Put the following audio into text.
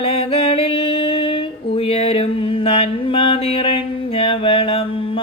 മലകളിൽ ഉയരും നന്മ നിറഞ്ഞവളമ്മ.